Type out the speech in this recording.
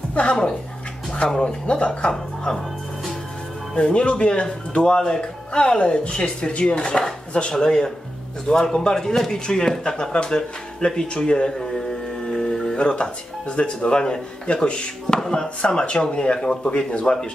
Na hamronie. Hamronie. No tak, hamron. Nie lubię dualek, ale dzisiaj stwierdziłem, że zaszaleję z dualką. Bardziej, lepiej czuję, tak naprawdę lepiej czuję rotację. Zdecydowanie. Jakoś ona sama ciągnie, jak ją odpowiednio złapiesz.